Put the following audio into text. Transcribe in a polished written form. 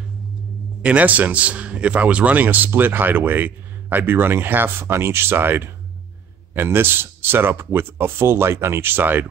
In essence, if I was running a split Hydaway, I'd be running half on each side, and this setup with a full light on each side